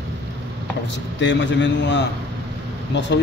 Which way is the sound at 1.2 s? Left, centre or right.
Left.